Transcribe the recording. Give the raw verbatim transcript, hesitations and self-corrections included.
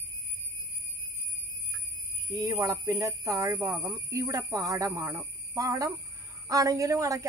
ഈ വളപ്പിന്റെ താഴ്ഭാഗം ഇവിടെ പാടമാണ്. പാടം ആണെങ്കിലും അടയ്ക്ക.